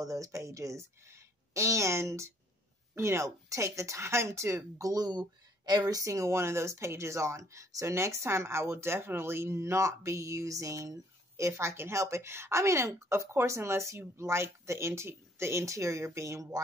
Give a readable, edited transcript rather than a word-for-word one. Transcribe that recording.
Those pages and, you know, take the time to glue every single one of those pages on. So next time I will definitely not be using, if I can help it. I mean, of course, unless you like the interior being white.